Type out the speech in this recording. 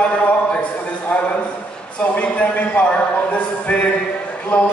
Fiber optics to these islands so we can be part of this big global.